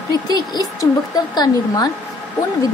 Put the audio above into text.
पृथ्वी की इस चुंबकत्व का निर्माण उन